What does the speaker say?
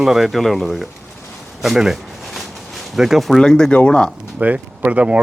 റേറ്റുകളേ ഉള്ളത്. കണ്ടില്ലേ? ഇതൊക്കെ ഫുൾ ലെങ്ത് ഗൗണാ. ഇതേ ഇപ്പോഴത്തെ.